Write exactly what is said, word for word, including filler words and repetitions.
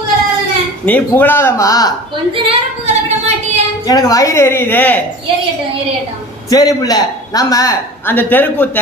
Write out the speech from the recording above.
நீ புகழாதம்மா. கொஞ்ச நேரம் புகழ விட மாட்டியே. எனக்கு வயிறு எரியுது. எரியட்டும் எரியட்டும். சரி புள்ள, நம்ம அந்த தெருக்கூத்த.